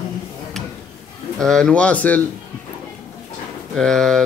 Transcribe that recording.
نواصل.